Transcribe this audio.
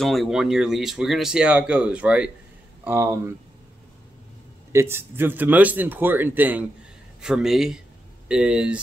Only 1 year lease. We're gonna see how it goes, right? It's the most important thing for me is.